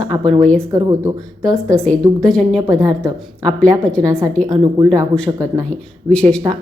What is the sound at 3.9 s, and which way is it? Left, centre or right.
Speech, centre.